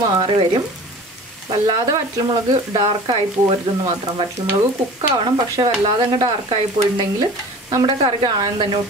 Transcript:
മാറി വരും. വല്ലാതെ വറ്റൽമുളക് ഡാർക്കായി പോകരുതെന്ന് മാത്രം. വറ്റൽമുളക് കുക്കാവണം, പക്ഷേ വല്ലാതെ അങ്ങ് ഡാർക്കായി പോയിട്ടുണ്ടെങ്കിൽ നമ്മുടെ കറി കാണാൻ തന്നെ.